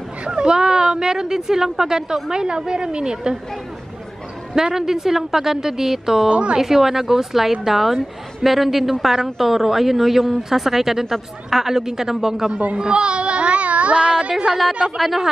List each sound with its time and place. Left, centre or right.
0.3 s speech: right
4.7 s speech: centre
6.2 s speech: right
6.6 s speech: centre
12.7 s speech: right
14.3 s speech: centre